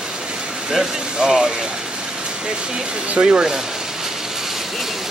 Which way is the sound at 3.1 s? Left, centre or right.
Right.